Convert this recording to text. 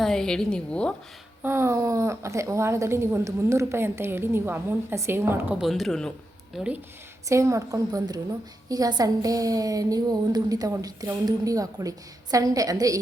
ಹೇಳಿ ನೀವು ಅದೇ ವಾರದಲ್ಲಿ ನೀವು ಒಂದು 300 ರೂಪಾಯಿ ಅಂತ ಹೇಳಿ ನೀವು ಅಮೌಂಟನ್ನ ಸೇವ್ ಮಾಡ್ಕೊ ಬಂದ್ರೂ ನೋಡಿ, ಸೇವ್ ಮಾಡ್ಕೊಂಡು ಬಂದ್ರೂ ಈಗ ಸಂಡೇ ನೀವು ಒಂದು ಹುಂಡಿ ತೊಗೊಂಡಿರ್ತೀರ, ಒಂದು ಹುಂಡಿಗೆ ಹಾಕ್ಕೊಳ್ಳಿ. ಸಂಡೇ ಅಂದರೆ.